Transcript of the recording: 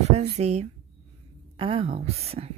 Fazer a alça.